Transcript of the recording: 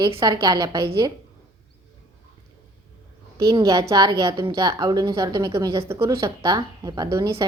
एकसारख्या आल्या पाहिजेत. 3 घ्या, 4 घ्या, तुमच्या आवडीनुसार तुम्ही कमी जास्त करू शकता. हे पहा, दोन्ही साईड.